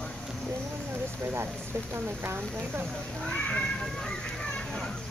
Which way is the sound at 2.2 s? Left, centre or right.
Right.